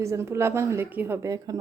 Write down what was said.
দুজন পোলাপান হলে কি হবে এখন।